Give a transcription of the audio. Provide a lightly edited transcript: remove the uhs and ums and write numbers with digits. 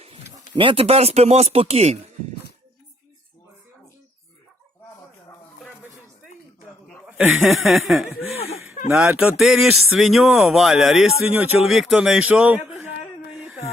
Ми тепер спимо спокійно. На, то ти ріж свиню, Валя, ріж свиню, чоловік то знайшов.